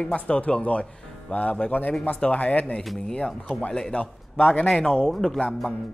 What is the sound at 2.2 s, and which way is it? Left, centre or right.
A man's voice, left.